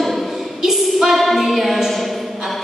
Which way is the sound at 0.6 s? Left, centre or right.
Centre.